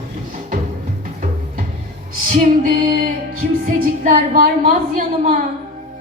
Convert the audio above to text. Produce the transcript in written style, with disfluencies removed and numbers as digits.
Şimdi kimsecikler varmaz yanıma.